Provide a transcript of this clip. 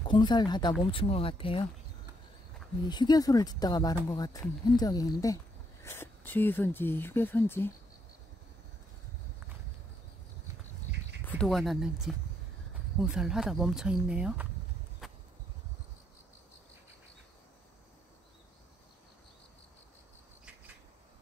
공사를 하다 멈춘 것 같아요. 이 휴게소를 짓다가 마른 것 같은 흔적인데 주유소인지 휴게소인지 부도가 났는지 공사를 하다 멈춰 있네요.